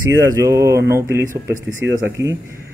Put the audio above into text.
Yo no utilizo pesticidas aquí.